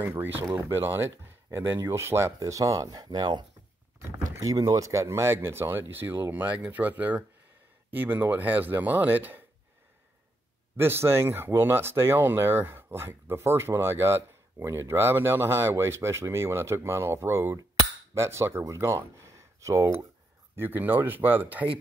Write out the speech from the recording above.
Grease a little bit on it, and then you'll slap this on. Now, even though it's got magnets on it, you see the little magnets right there? Even though it has them on it, this thing will not stay on there like the first one I got. When you're driving down the highway, especially me when I took mine off-road, that sucker was gone. So you can notice by the tape